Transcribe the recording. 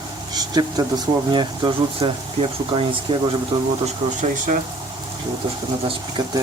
Szczyptę dosłownie dorzucę pieprzu kajeńskiego, żeby to było troszkę ostrzejsze, żeby troszkę nadać pikanterii.